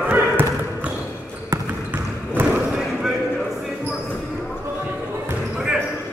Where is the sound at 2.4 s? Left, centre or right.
Right.